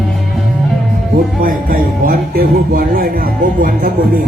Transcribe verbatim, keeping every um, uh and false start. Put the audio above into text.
พุดไม่ไก่ขอนเตะฟุตบอลลอยน้ำบ่มวนทั้งหมดนี้